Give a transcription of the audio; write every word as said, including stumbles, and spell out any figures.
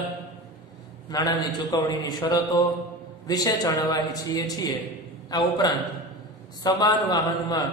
નાણાંની ચૂકવણીની શરતો વિશે જાણવા ઈચ્છીએ છીએ. આ ઉપરાંત સમાન વાહનમાં.